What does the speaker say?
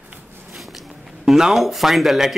Now find the latitude.